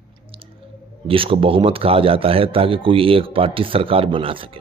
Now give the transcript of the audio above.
जिसको बहुमत कहा जाता है, ताकि कोई एक पार्टी सरकार बना सके।